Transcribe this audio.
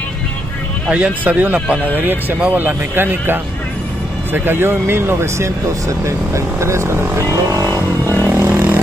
Ahí antes había una panadería que se llamaba La Mecánica. Se cayó en 1973 con el temblor.